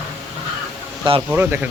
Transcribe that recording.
তারপরেও দেখেন।